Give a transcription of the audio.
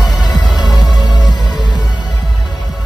(no speech)